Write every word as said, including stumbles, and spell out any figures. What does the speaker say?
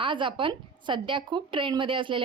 आज आपण सध्या खूप ट्रेंडमध्ये असलेल्या.